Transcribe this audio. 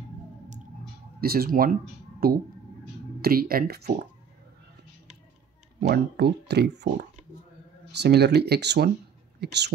This is 1, 2, 3 and 4. 1, 2, 3, 4. Similarly, x1, x1.